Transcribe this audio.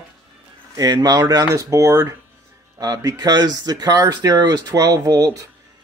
and mount it on this board. Because the car stereo is 12 volt,